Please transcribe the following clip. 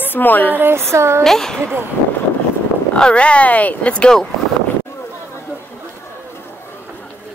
Mall. Ne? Alright, let's go.